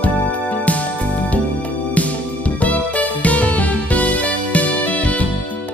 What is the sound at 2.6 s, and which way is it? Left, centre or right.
Music, left.